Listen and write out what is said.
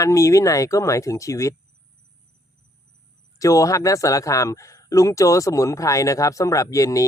มีวินัยก็หมายถึงชีวิต โจฮักนะสารคาม ลุงโจสมุนไพรนะครับสำหรับเย็นนี้